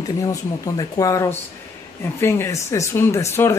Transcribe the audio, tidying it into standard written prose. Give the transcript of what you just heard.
Teníamos un montón de cuadros. En fin, es un desorden.